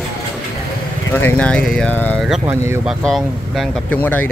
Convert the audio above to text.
Rồi hiện nay thì rất là nhiều bà con đang tập trung ở đây.